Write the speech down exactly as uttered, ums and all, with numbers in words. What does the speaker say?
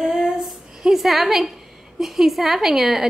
He's having, he's having a, a